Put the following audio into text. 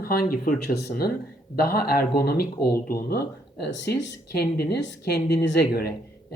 Hangi fırçasının daha ergonomik olduğunu siz kendiniz kendinize göre